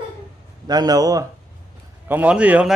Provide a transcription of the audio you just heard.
Đang nấu à? Có món gì hôm nay?